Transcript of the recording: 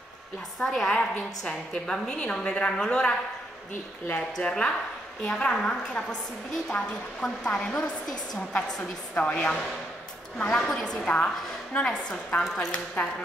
La storia è avvincente, i bambini non vedranno l'ora di leggerla e avranno anche la possibilità di raccontare loro stessi un pezzo di storia. Ma la curiosità non è soltanto all'interno.